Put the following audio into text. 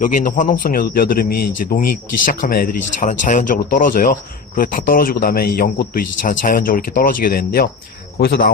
여기 있는 화농성 여드름이 이제 농이 익기 시작하면 애들이 이제 자연적으로 떨어져요. 그리고 다 떨어지고 나면 이 연꽃도 이제 자연적으로 이렇게 떨어지게 되는데요. 거기서.